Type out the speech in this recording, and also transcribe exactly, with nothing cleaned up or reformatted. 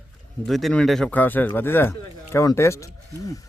দুই তিন মিনিটে সব খাওয়া শেষ। ভাতিজা, কেমন টেস্ট?